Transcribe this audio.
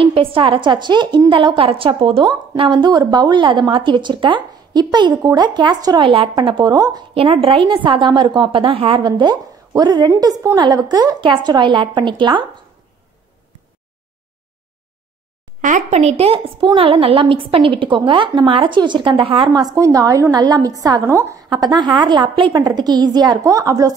பேஸ்ட்டாக அரைச்சாச்சு. இந்த அளவுக்கு அரைச்சா போதும். நான் வந்து ஒரு பவுலில் அதை மாற்றி வச்சுருக்கேன். இப்போ இது கூட castor oil add பண்ண போகிறோம். ஏன்னா ட்ரைனஸ் ஆகாமல் இருக்கும். அப்போ தான் ஹேர் வந்து ஒரு 2 ஸ்பூன் அளவுக்கு castor oil add பண்ணிக்கலாம். ஆட் பண்ணிவிட்டு ஸ்பூனால் நல்லா மிக்ஸ் பண்ணி விட்டுக்கோங்க. நம்ம அரைச்சி வச்சிருக்க அந்த ஹேர் மாஸ்க்கும் இந்த ஆயிலும் நல்லா மிக்ஸ் ஆகணும். அப்போ தான் ஹேரில் அப்ளை பண்ணுறதுக்கு ஈஸியாக இருக்கும். அவ்வளோ.